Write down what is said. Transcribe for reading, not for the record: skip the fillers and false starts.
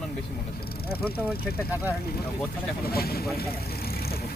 বেশি মনে হচ্ছে? এখন তো ওই ক্ষেতটা কাটা হয়নি। 32টা এখনো পছন্দ করেনি।